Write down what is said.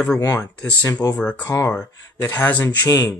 Ever want to simp over a car that hasn't changed.